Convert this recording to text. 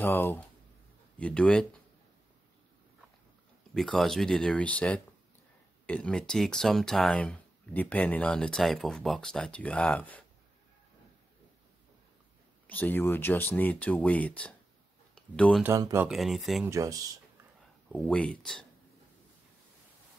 How you do it, because we did a reset, it may take some time depending on the type of box that you have. So you will just need to wait. Don't unplug anything, just wait.